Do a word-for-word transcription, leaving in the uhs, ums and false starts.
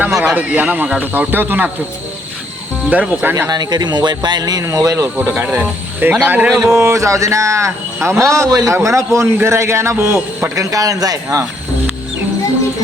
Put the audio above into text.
मग काढू या ना, मग काढू. ठेव तू ना, ठेव. धर भो काढ. आणि कधी मोबाईल पाहिलं नाही, मोबाईलवर फोटो काढ राहिला. ए, काढ रे भो, जाऊ दे ना. हा मग, मला मोबाईल हा, म्हणा फोन घर आहे का ना भो. पटकन काढ आणि जाय. हा.